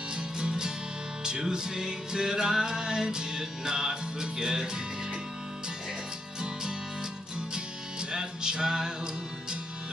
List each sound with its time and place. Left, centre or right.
0.1 s music: right
8.1 s music: right